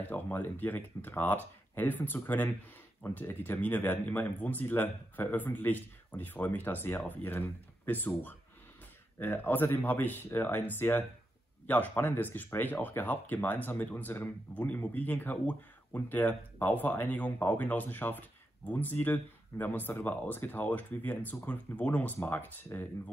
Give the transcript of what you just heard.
Auch mal im direkten Draht helfen zu können. Und die Termine werden immer im Wunsiedler veröffentlicht und ich freue mich da sehr auf Ihren Besuch. Außerdem habe ich ein sehr spannendes Gespräch auch gehabt, gemeinsam mit unserem Wohnimmobilien-KU und der Bauvereinigung Baugenossenschaft Wunsiedel. Und wir haben uns darüber ausgetauscht, wie wir in Zukunft den Wohnungsmarkt in